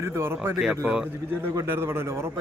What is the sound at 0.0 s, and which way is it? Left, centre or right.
Speech, right.